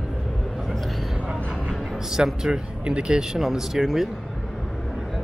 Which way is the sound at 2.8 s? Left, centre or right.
Right.